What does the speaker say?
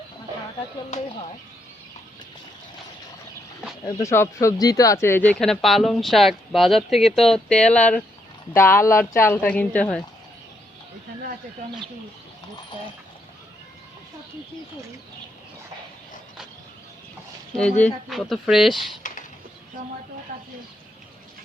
খাওয়াটা চললেই হয়। তো সব সবজি তো আছে। এই যে এখানে পালং শাক, বাজার থেকে তো তেল আর ডাল আর চালটা কিনতে হয়। এখানে আছে টমেটো, ভুট্টা, সব কিছুই করি। এই যে কত ফ্রেশ। টমেটো কাটে।